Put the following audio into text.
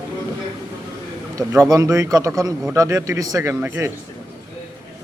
তো দ্রবণ 2 কতক্ষণ ঘোটা দিয়ে 30 সেকেন্ড নাকি?